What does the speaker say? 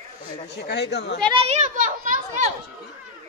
Deixa carregando lá. Peraí, eu vou arrumar o meu.